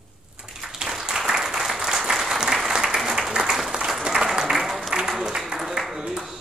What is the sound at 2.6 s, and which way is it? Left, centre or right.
Applause, centre.